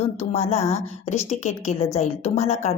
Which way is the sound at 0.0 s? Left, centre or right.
Left.